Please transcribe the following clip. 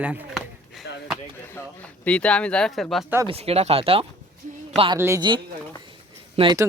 तिथं आम्ही जरा सर बसता, बिस्किटा खाता, पार्लेजी नाही तर.